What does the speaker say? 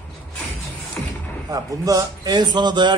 Ha, bunda en sona dayar.